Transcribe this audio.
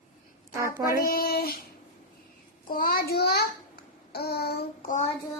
তারপরে? ক যোগ।